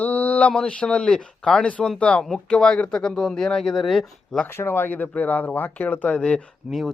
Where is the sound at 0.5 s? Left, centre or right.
Centre.